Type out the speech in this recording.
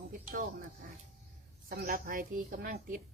เพชรทองนะคะ สำหรับใครที่กำลังติด